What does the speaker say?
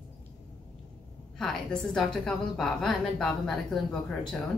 Hi, this is Dr. Kanwal Bava. I'm at Bava Medical in Boca Raton.